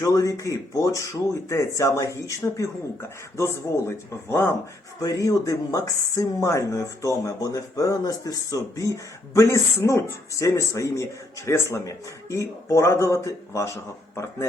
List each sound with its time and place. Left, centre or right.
0.0 s speech: left
4.9 s speech: left